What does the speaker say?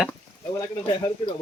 હવે લાકડા થાય હરખી.